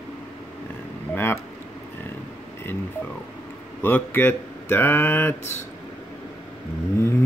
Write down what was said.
And map and info. Look at that.